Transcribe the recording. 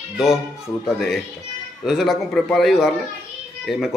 Dos frutas de estas. Entonces se la compré para ayudarle. Me